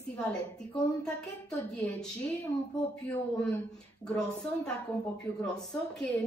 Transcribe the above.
Stivaletti con un tacchetto 10 un po' più grosso, un tacco un po' più grosso che